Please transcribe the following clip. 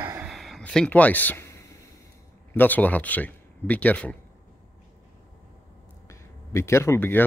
Think twice. That's what I have to say. Be careful. Be careful, be careful.